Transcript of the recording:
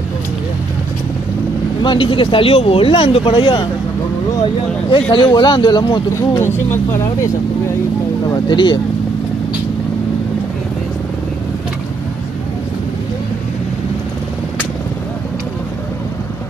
El man dice que salió volando para allá. Él salió volando de la moto. Encima el parabrisas, ahí la batería.